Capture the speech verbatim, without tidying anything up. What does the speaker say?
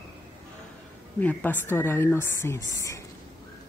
Minha pastoral inocência.